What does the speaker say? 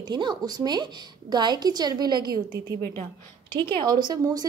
थी ना, उसमें गाय की चर्बी लगी होती थी बेटा, ठीक है, और उसे मुंह से।